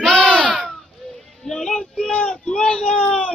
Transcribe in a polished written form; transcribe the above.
Violencia zuena!